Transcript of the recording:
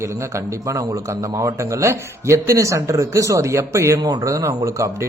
கேளுங்க. கண்டிப்பாக நான் உங்களுக்கு அந்த மாவட்டங்களில் எத்தனை சென்டர் இருக்குது, ஸோ அது எப்போ இயங்குன்றதை நான் உங்களுக்கு அப்டேட்.